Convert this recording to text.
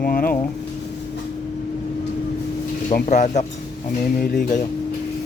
Mga ano, oh. Ibang product. Mamimili kayo.